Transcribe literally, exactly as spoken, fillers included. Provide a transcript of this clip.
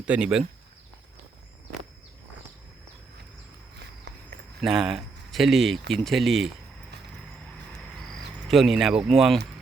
ตัวนี้เบิ้ง หน้าเชอรี่กินเชอรี่ ช่วงนี้หน้าบกม่วง